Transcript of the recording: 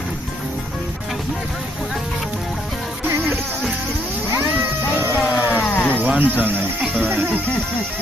すごいワンちゃんがいっぱい。